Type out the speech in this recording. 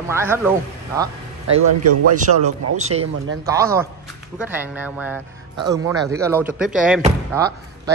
Máy hết luôn. Đó, đây em Trường quay sơ lược mẫu xe mình đang có thôi. Quý khách hàng nào mà ưng mẫu nào thì alo trực tiếp cho em. Đó. Đây.